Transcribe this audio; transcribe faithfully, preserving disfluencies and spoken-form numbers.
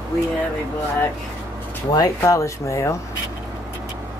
We have a black white Polish male.